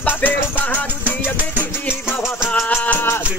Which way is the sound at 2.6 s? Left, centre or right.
Left.